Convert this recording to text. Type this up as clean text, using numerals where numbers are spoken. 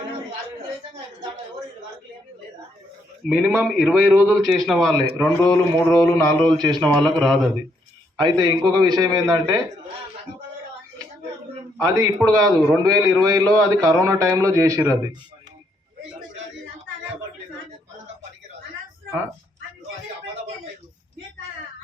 Minimum 20 రోజులు చేసిన వాళ్ళే, 2 రోజులు, 3 రోజులు, 4 రోజులు చేసిన వాళ్ళకు రాదు అది. అయితే ఇంకొక విషయం ఏంటంటే, అది ఇప్పుడు కాదు, 2020లో అది కరోనా టైంలో చేసిర్రు అది. ఆ?